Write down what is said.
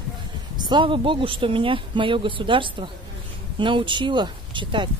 Слава богу, что меня мое государство научило читать.